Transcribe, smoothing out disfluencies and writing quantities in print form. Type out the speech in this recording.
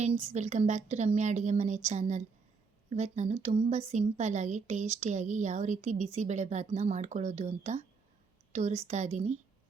Friends, welcome back to Ramya ಅಡುಗೆ ಮನೆ channel. ಇವತ್ತು ನಾನು ತುಂಬ ಸಿಂಪಲಾಗಿ ಟೇಸ್ಟಿಯಾಗಿ ಯಾವ ರೀತಿ ಬಿಸಿಬೇಳೆಭಾತನ್ನ ಮಾಡ್ಕೊಳ್ಳೋದು ಅಂತ ತೋರಿಸ್ತಾ ಇದ್ದೀನಿ.